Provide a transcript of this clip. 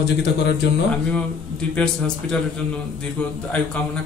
সহযোগিতা করার জন্য। আমিও ডিপিআরসি হসপিটালের জন্য দীর্ঘ আয়ু কামনা।